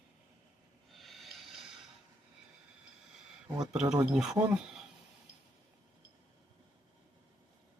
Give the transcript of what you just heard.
От природній фон.